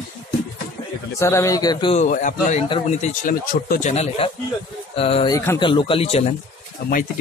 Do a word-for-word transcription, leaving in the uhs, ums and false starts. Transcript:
Sir, আমি একটু আপনার ইন্টারভিউ নিতে ছিলাম। ছোট্ট চ্যানেল এটা, আহ, এখানকার লোকালি চ্যানেল মাইতি।